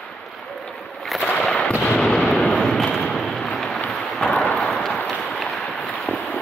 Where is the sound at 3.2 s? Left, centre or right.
Centre.